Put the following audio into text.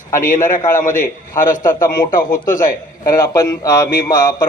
आणि येणाऱ्या काळामध्ये हा रस्ता आता मोठा होतच आहे, कारण आपण मी.